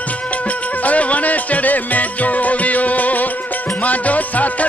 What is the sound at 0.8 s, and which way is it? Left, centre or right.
Music, left.